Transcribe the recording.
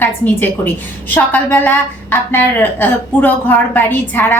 কাজ নিজে করি। সকালবেলা আপনার পুরো ঘর বাড়ি ঝাড়া।